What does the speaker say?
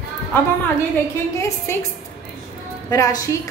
अब हम आगे देखेंगे 6th राशि।